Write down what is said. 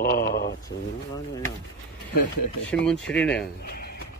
와, 정말 그냥 신문 7이네.